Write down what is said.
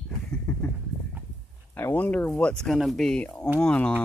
I wonder what's gonna be on.